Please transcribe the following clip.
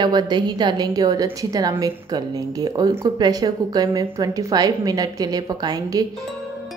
हुआ दही डालेंगे और अच्छी तरह मिक्स कर लेंगे और उसको प्रेशर कुकर में 25 मिनट के लिए पकाएंगे।